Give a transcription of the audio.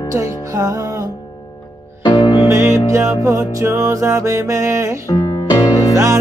တိတ်ဟောင်းမေးပြဖို့ကြိုးစားပေမဲ့။